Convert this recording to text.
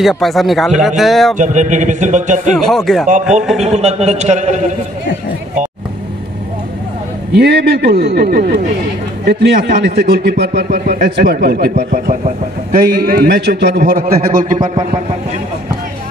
पैसा निकाल रहे थे, जब रेफरी की विसिल बज जाती है हो गया, तो आप बॉल को बिल्कुल न टच करें। ये बिल्कुल इतनी आसानी से goalkeeper, expert goalkeeper, कई मैचों का अनुभव रखते हैं गोलकीपर।